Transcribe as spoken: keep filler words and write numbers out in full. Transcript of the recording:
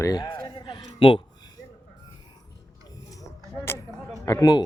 Move. అటు move.